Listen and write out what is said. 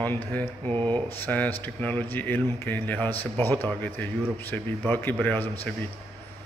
थे, वो science, technology, इल्म के लिहाज से बहुत आगे थे, यूरोप से भी, बाकी बर आज़म से भी।